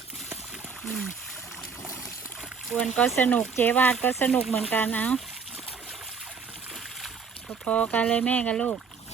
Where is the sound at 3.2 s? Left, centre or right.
Left.